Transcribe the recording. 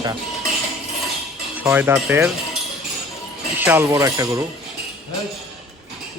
6 দাঁতের বিশাল বড় একটা গরু।